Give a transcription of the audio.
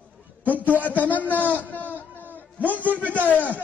كنت أتمنى منذ البداية.